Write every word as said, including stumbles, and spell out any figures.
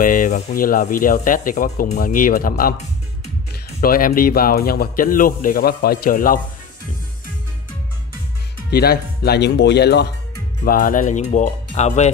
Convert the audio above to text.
Về và cũng như là video test để các bác cùng nghe và thẩm âm. Rồi em đi vào nhân vật chính luôn để các bác khỏi chờ lâu. Thì đây là những bộ dây loa và đây là những bộ a vê.